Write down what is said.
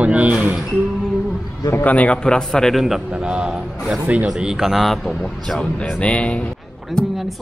にお金がプラスされるんだったら安いのでいいかなと思っちゃうんだよね。これになりそう。